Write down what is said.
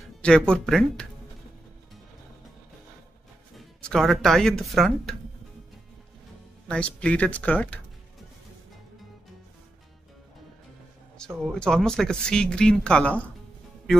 Jaipur print. It's got a tie in the front, nice pleated skirt. So it's almost like a sea green color.